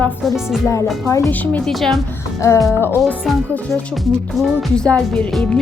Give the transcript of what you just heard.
Fotoğrafları sizlerle paylaşım edeceğim. Oğuzhan Koç'la çok mutlu, güzel bir evlilik.